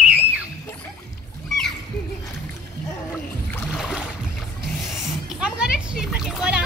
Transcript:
I'm gonna see if I can go down.